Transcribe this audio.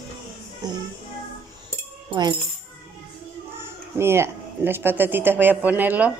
Bueno, mira, las patatitas voy a ponerlo.